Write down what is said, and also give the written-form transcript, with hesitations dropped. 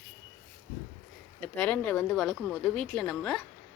இந்த பிரண்டை வந்து வளர்க்கும் போது வீட்டில் நம்ம